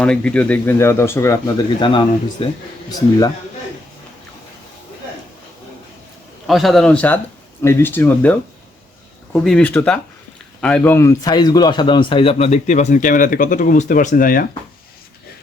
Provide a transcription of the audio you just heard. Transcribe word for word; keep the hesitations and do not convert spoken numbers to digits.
অনেক ভিডিও দেখবেন যারা দর্শকের, আপনাদেরকে জানানো হয়েছে। বিসমিল্লাহ। অসাধারণ স্বাদ, এই বৃষ্টির মধ্যেও খুবই মিষ্টতা এবং সাইজগুলো অসাধারণ সাইজ, আপনারা দেখতেই পাচ্ছেন ক্যামেরাতে কতটুকু বুঝতে পারছেন জানি না।